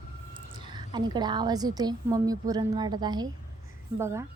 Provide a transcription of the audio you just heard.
आणि इकडे आवाज येतोय, मम्मी पुरण वाढत आहे बघा.